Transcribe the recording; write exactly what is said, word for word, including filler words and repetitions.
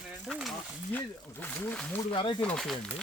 ఇవి మూడు- మూడు వెరైటీలు వస్తాయండి.